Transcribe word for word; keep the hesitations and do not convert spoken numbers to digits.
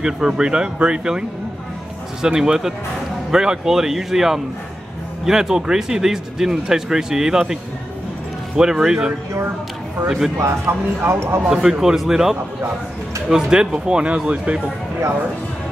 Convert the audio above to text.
Good for a burrito, very filling. So certainly worth it. Very high quality. Usually, um, you know, it's all greasy. These didn't taste greasy either. I think, for whatever reason. Your, your first good. class. How many? How, how long? The food court is lit up. It was dead before. Now there's all these people. Three hours.